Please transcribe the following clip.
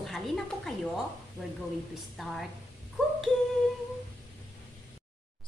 Halina po kayo, we're going to start cooking!